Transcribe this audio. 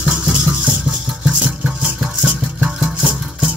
(no speech)